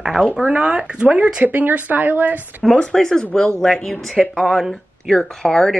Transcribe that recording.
out or not. Because when you're tipping your stylist, most places will let you tip on your card.